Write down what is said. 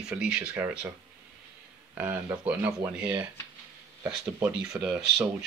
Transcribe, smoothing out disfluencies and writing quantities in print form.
Felicia's character. And I've got another one here. That's the body for the soldier.